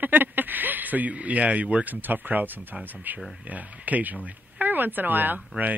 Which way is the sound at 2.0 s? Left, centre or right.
Right.